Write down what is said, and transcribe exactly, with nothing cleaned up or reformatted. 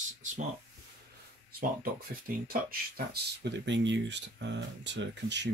Smart SmartDock fifteen Touch, that's with it being used uh, to consume.